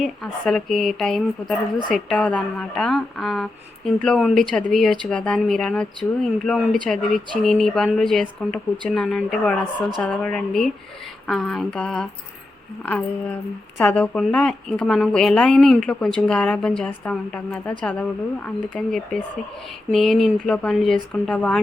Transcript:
అస్సలకి టైం కుదరదు, సెట్ అవ్వదు అనమాట. ఇంట్లో ఉండి చదివియొచ్చు కదా అని మీరు అనొచ్చు. ఇంట్లో ఉండి చదివించి నేను ఈ పనులు చేసుకుంటూ కూర్చున్నానంటే వాడు అస్సలు చదవడండి. ఇంకా చదవకుండా ఇంకా మనం ఎలా అయినా ఇంట్లో కొంచెం గారాబం చేస్తూ ఉంటాం కదా, చదవడు. అందుకని చెప్పేసి నేను ఇంట్లో పనులు చేసుకుంటా వాడిని.